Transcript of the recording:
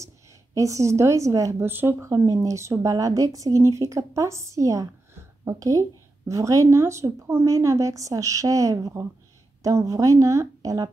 Esses dois verbos, se promener, se balader, que significa passear, ok? Vrena se promène avec sa chèvre. Então, Vrena, ela